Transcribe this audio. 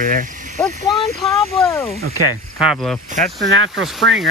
There. Let's go on Pablo. Okay, Pablo. That's the natural spring,